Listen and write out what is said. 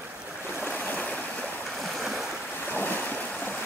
(no speech)